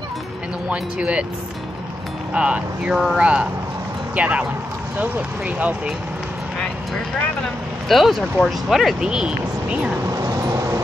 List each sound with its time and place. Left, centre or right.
0.7 s speech: centre
2.3 s speech: centre
7.9 s speech: centre
10.0 s vehicle: right